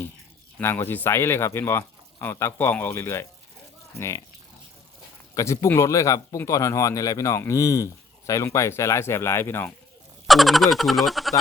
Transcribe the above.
น้ำก็สิใสเลยครับเห็นบ่เอาตักฟองออกเรื่อยๆ นี่ ก็สิปรุงรสเลยครับปรุงตอนฮ้อนๆนี่แหละพี่น้องนี่ใส่ลงไปใส่หลายแสบหลายพี่น้อง ปรุงด้วยชูรส